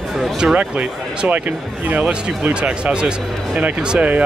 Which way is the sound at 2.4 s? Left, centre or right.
Right.